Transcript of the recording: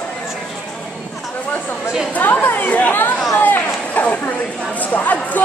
There was somebody. Nobody, not there.